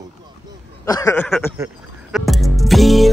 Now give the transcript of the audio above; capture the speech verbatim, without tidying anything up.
Be.